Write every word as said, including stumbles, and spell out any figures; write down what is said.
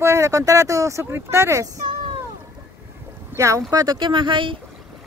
Puedes contar a tus suscriptores. Ya, un pato, ¿qué más hay?